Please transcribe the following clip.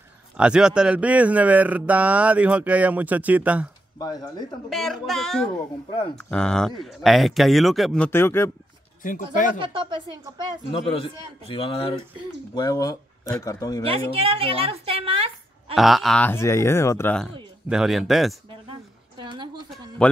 Así va a estar el business, ¿verdad? Dijo aquella muchachita. Va, salita, ¿verdad? Churro a comprar. Ajá. Es que ahí lo que, no te digo que... 5 pesos. Que tope 5 pesos. No, pero si van a dar huevos, el cartón y medio. Ya si quiere regalar usted más. Ah, sí, ahí es de otra. De Orientes. ¿Verdad? Pero no es justo con